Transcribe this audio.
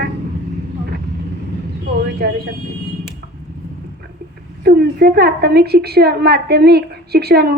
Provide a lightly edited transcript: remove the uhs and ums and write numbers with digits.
हो, विचारू शकते. तुमचे प्राथमिक शिक्षण, माध्यमिक शिक्षण.